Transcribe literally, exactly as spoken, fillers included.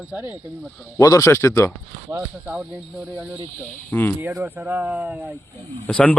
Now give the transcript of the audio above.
ಒಂದ್ಸಾರಿ ಕಮ್ಮಿ ಮಾಡ್ತಾರೆ. ಹೋದ ವರ್ಷ ಎಷ್ಟಿತ್ತು? ಹೋದ ವರ್ಷ ಸಾವಿರದ ಎಂಟುನೂರು ಏಳ್ನೂರು ಇತ್ತು. ಹ್ಮ್. ಈ ಎರಡುವರೆ ಸಾವಿರ ಇತ್ತು. ಸಣ್ಣ.